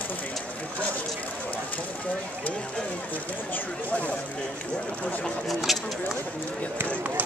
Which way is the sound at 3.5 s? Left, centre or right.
Left.